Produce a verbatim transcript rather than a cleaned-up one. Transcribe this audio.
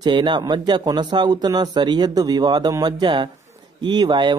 China మధ్య కొనసాగుతున్న సరిహద్దు వివాదం మధ్య ఈ వ్యాయామం.